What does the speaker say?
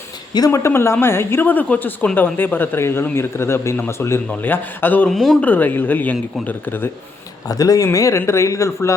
இது மட்டும் இல்லாமல் 20 கோச்சஸ் கொண்ட வந்தே பாரத் ரயில்களும் இருக்கிறது அப்படின்னு நம்ம சொல்லியிருந்தோம் இல்லையா? அது ஒரு 3 ரயில்கள் இயங்கி கொண்டிருக்கிறது. அதுலேயுமே 2 ரயில்கள் ஃபுல்லாக.